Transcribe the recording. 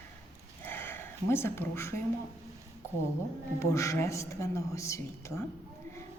Ми запрошуємо коло божественного світла.